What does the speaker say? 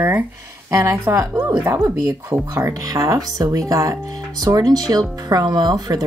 And I thought, ooh, that would be a cool card to have. So we got Sword and Shield promo for the